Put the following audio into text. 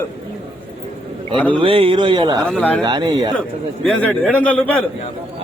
నువ్వే హీరో ఇయ్యాల కానీ. 700 రూపాయలు.